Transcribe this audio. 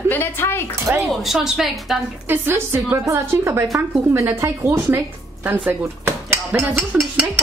Wenn der Teig roh schon schmeckt, dann ist wichtig, bei Palatschinka, bei Pfannkuchen, wenn der Teig roh schmeckt, dann ist er gut. Genau. Wenn er so schon nicht schmeckt,